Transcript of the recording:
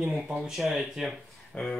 Минимум получаете.